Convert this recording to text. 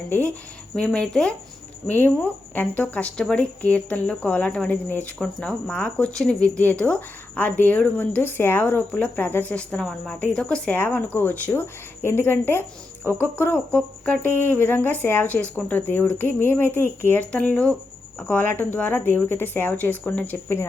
అండి. మేము ఎంతో కష్టపడి కీర్తనలు కోలాటం అనేది నేర్చుకుంటున్నాం. మాకు వచ్చిన విద్య ఏదో ఆ దేవుడి ముందు సేవ రూపంలో ప్రదర్శిస్తున్నాం అనమాట. ఇదొక సేవ అనుకోవచ్చు. ఎందుకంటే ఒక్కొక్కరు ఒక్కొక్కటి విధంగా సేవ చేసుకుంటారు దేవుడికి. మేమైతే ఈ కీర్తనలు కోలాటం ద్వారా దేవుడికైతే సేవ చేసుకుంటున్నాం చెప్పి నేను.